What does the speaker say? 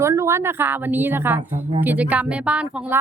ล้วนๆนะคะ วันนี้นะคะ กิจกรรมแม่บ้านของเรา